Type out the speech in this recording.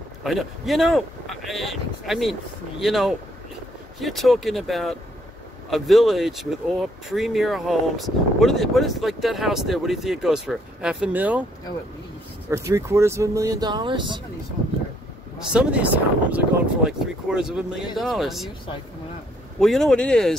I know. You know, I mean, you know, you're talking about a village with all premier homes. What is like that house there? What do you think it goes for? Half a mil? Oh, at least. Or $750,000? Some of these homes are. Wow. Some of these homes are going for like $750,000. Yeah, on your side coming up. Well, you know what it is?